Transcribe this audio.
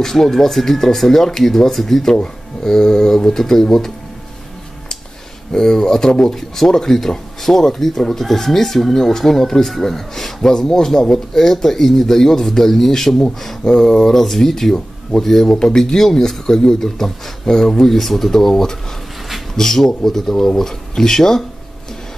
Ушло 20 литров солярки и 20 литров вот этой вот отработки. 40 литров. 40 литров вот этой смеси у меня ушло на опрыскивание. Возможно, вот это и не дает в дальнейшему развитию. Вот я его победил, несколько ведер там вывез вот этого вот, сжег вот этого вот клеща.